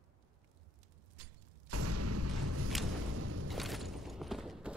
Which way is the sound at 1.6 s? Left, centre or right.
Right.